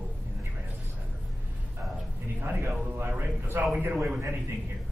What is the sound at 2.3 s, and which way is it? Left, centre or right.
A man's voice, right.